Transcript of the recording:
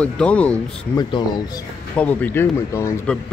McDonald's probably do McDonald's, but